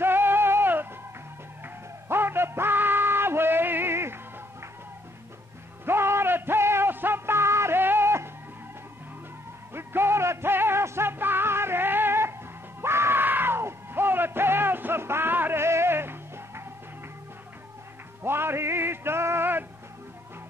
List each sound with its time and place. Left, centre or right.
0.0 s music: right
2.0 s music: right
5.9 s music: right
9.8 s music: right
12.8 s yell: right
18.2 s music: right